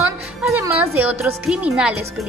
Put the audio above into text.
Además de otros criminales peligrosos.